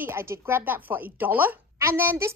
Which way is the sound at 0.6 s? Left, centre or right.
Right.